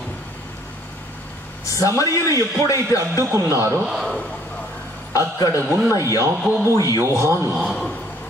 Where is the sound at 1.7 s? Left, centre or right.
Left.